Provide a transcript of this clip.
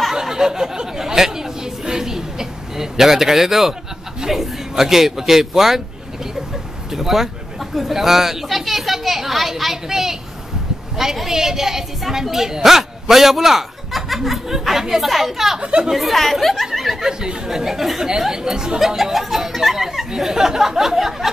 Eh. Jangan cakap macam tu. Okey, puan. Cakap puan. It's okay, it's okay. I pay the assessment bill. Hah? Bayar pula? Menyesal. Menyesal. And slow down your voice.